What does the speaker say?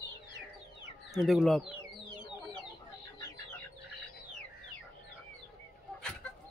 ये देखो आप।